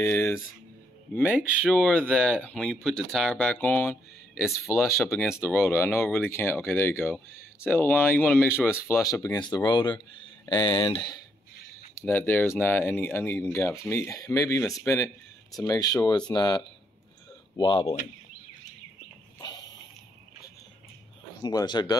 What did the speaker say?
Is make sure that when you put the tire back on, it's flush up against the rotor. I know it really can't. Okay, there you go. See the line, you want to make sure it's flush up against the rotor and that there's not any uneven gaps. Maybe even spin it to make sure it's not wobbling. I'm going to check the